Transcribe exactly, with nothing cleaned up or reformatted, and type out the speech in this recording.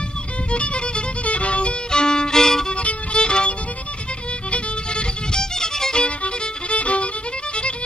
(no speech)